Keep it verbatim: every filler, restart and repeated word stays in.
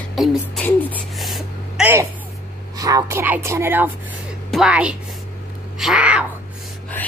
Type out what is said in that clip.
I must turn it off. How can I turn it off? By how?